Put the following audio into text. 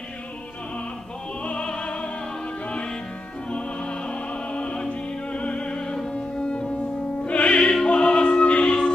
Una vaga immagine che i posti.